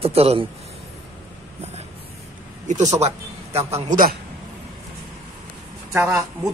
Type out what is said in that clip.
Turun. Nah, itu sobat, gampang mudah. Cara mudah.